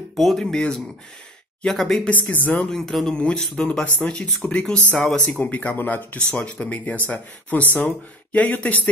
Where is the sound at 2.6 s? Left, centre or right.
Centre.